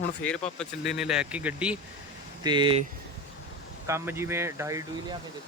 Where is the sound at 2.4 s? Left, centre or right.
Centre.